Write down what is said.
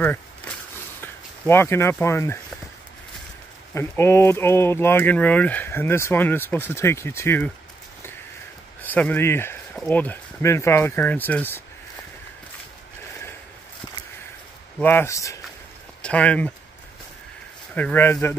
Walking up on an old, old logging road, and this one is supposed to take you to some of the old MINFILE occurrences. Last time I read that